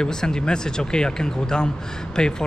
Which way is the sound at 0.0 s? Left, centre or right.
Left.